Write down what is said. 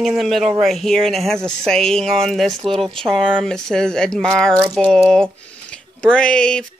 In the middle right here, and it has a saying on this little charm. It says, admirable, brave,